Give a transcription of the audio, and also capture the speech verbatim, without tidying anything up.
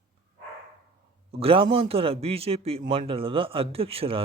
ಗ್ರಾಮಾಂತರ ಬಿಜೆಪಿ ಮಂಡಲದ ಅಧ್ಯಕ್ಷರಾದ.